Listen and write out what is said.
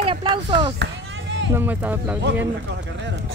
Aplausos. No hemos estado aplaudiendo.